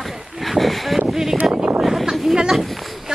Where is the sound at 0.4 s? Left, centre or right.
Centre.